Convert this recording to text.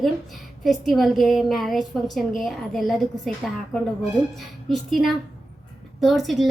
ಫೆಸ್ಟಿವಲ್ಗೆ, marriage ಫಂಕ್ಷನ್ಗೆ ಅದೆಲ್ಲದಕ್ಕೂ ಸಹಿತ ಹಾಕೊಂಡು ಹೋಗ್ಬೋದು. ಇಷ್ಟು ದಿನ ತೋರಿಸಿಲ್ಲ.